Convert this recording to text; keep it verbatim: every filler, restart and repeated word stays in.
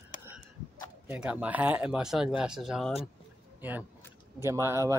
I got my hat and my sunglasses on, and get my